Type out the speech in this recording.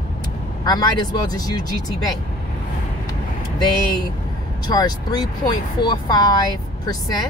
I might as well just use GTBank. They charge 3.45%.